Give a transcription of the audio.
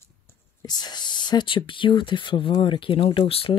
It's such a beautiful work, you know, those